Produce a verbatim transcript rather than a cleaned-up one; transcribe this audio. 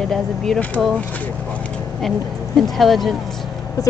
As a beautiful and intelligent.